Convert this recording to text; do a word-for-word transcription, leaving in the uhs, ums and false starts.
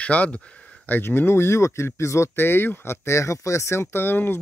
Aí diminuiu aquele pisoteio, a terra foi assentando nos